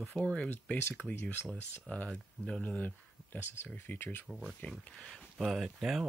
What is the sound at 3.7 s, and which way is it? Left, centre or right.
Speech, left.